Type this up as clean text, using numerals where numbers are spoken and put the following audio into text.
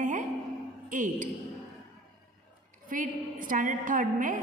हैं 8। फिर standard third में।